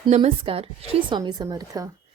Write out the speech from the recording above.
नमस्कार, श्री स्वामी समर्थ.